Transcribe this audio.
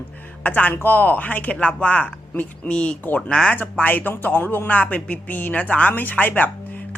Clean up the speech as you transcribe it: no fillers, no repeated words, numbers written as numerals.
อาจารย์ก็ให้เคล็ดลับว่ามีกฎนะ จะไปต้องจองล่วงหน้าเป็นปีๆนะจ๊ะไม่ใช่แบบ